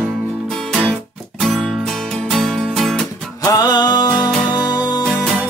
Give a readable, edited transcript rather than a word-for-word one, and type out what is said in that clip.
Hello.